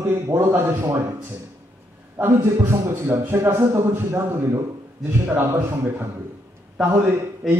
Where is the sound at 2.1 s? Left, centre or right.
Right.